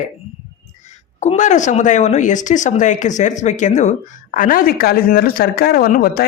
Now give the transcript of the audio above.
ಕುಂಬಾರ ಸಮುದಾಯವನ್ನು ಎಸ್ಟಿ ಸಮುದಾಯಕ್ಕೆ ಸೇರಿಸಬೇಕೆಂದು ಅನಾದಿ ಕಾಲದಿಂದಲೂ ಸರ್ಕಾರವನ್ನು ಒತ್ತಾಯ.